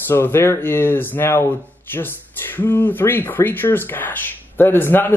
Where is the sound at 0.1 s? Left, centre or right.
Left.